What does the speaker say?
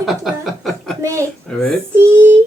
Evet. Si.